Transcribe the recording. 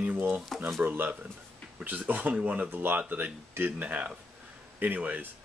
Annual number 11, which is the only one of the lot that I didn't have. Anyways,